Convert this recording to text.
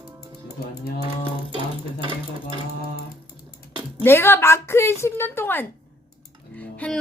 지수 안녕. 다음 세상에서 봐. 내가 마크에 10년 동안 안녕.